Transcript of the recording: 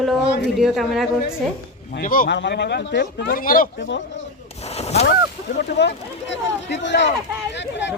হলো video camera করছে। মারো মারো মারো, টেপ টেপো টেপো মারো, টেপো টেপো টেপো যাও।